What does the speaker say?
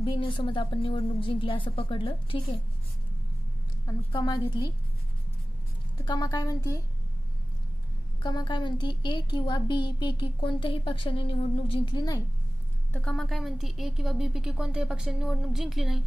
बीने समज आपण निवडणूक जिंकली असं पकडलं, ठीक आहे, आणि कमा घेतली तर कमा काय म्हणते, कमा काय म्हणते, ए किंवा बी पैकी कोणत्याही पक्षाने निवडणूक जिंकली नाही. तर कमा काय म्हणते, ए किंवा बी पैकी कोणत्याही पक्षाने निवडणूक जिंकली नाही.